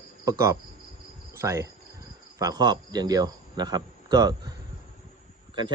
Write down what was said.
ประกอบ ใส่ ฝาครอบอย่างเดียวนะครับ ก็ การใช้